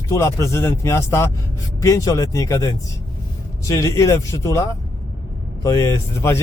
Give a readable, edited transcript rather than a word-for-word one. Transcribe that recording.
Przytula prezydent miasta w pięcioletniej kadencji. Czyli ile przytula? To jest 20.